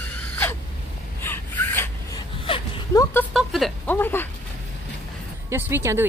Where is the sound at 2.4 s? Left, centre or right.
Left.